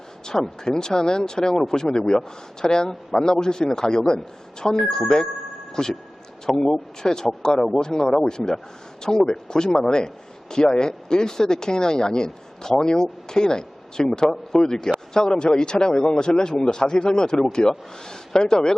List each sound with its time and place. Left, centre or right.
0.6 s a man's voice: centre